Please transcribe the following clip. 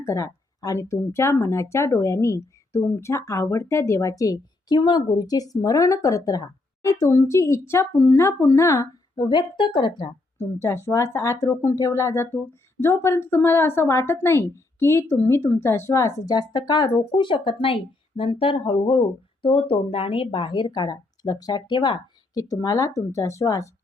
करा आणि तुमच्या मनाच्या डोळ्यांनी तुमच्या आवडत्या देवाचे किंवा गुरुचे स्मरण करत राहा आणि तुमची इच्छा पुन्हा पुन्हा व्यक्त करत राहा. तुमचा श्वास आत रोखून ठेवला जातो जोपर्यंत तुम्हाला असं वाटत नाही की तुम्ही तुमचा श्वास जास्त काळ रोखू शकत नाही. नंतर हळूहळू तो तोंडाने बाहेर काढा. लक्षात ठेवा की तुम्हाला तुमचा श्वास.